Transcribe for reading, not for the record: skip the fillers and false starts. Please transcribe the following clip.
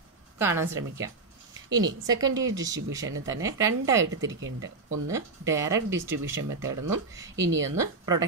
കാണാൻ ശ്രമിക്കാം. ഇനി സെക്കൻഡറി ഡിസ്ട്രിബ്യൂഷനെ തന്നെ രണ്ടായിട്ട് തിരിക്കുന്നുണ്ട്. ഒന്ന് ഡയറക്റ്റ് ഡിസ്ട്രിബ്യൂഷൻ മെത്തേഡെന്നും ഇനിയൊന്ന് പ്രൊഡക്റ്റ്.